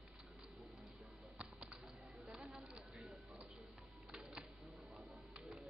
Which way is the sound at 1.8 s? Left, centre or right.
Centre.